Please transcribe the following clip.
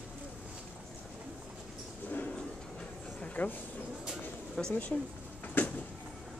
There goes the machine.